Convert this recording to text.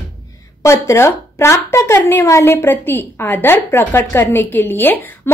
पत्र प्राप्त करने वाले प्रति आदर प्रकट करने के लिए।